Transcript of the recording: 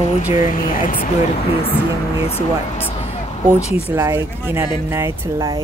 Our journey, explore the place same way, see what Ochi is like in the night life.